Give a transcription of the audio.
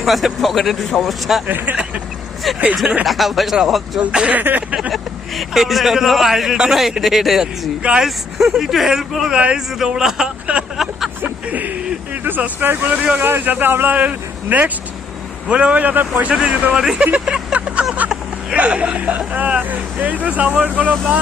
আমাদের পকেটে একটু সমস্যা, এই জন্য টাকা পয়সার অভাব চলছে, এই জন্য আমরা হেঁটে হেঁটে যাচ্ছি। গাইস, একটু হেল্প করো গাইস, তোমরা একটু সাবস্ক্রাইব করে দিও গাইস, যাতে আমরা নেক্সট বলে হবে যাতে পয়সা দিয়ে যেতে পারি। হ্যাঁ, এই তো সাপোর্ট করো।